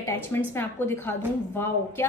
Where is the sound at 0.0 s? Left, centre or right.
Centre.